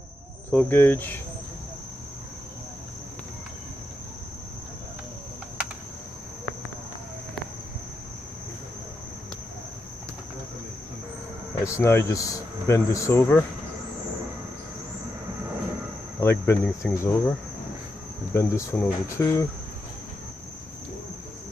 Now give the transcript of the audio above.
12 gauge. Alright, so now you just bend this over. I like bending things over. You bend this one over too.